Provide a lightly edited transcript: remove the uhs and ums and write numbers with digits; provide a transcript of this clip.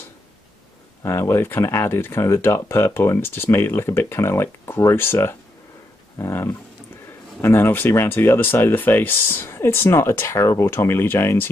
where they've kind of added kind of the dark purple and it's just made it look a bit kind of like grosser. And then obviously round to the other side of the face, it's not a terrible Tommy Lee Jones.